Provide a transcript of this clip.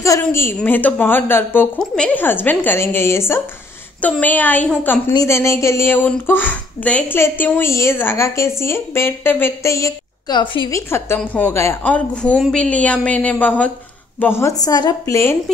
करूँगी, मैं तो बहुत डरपोक हूँ, मेरे हस्बैंड करेंगे ये सब। तो मैं आई हूँ कंपनी देने के लिए उनको। देख लेती हूँ ये जगह कैसी है। बैठते बैठते ये कॉफ़ी भी ख़त्म हो गया और घूम भी लिया मैंने बहुत बहुत सारा प्लेन भी।